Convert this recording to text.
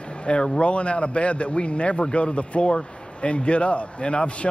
or rolling out of bed that we never go to the floor and get up. And I've shown.